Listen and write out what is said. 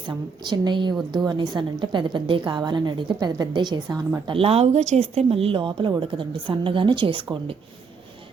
చిన్నవి వద్దు అనేసానంటే పెద్ద పెద్దవి కావాలని అడిగితే పెద్ద పెద్దవి చేసామన్నమాట. లావుగా చేస్తే మళ్ళీ లోపల ఉడకదండి, సన్నగానే చేసుకోండి.